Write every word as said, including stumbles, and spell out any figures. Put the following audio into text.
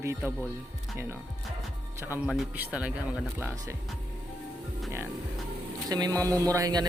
Breathable. Yan o. Tsaka manipis talaga, magandang klase. Yan. Kasi may mga mumurahin nga.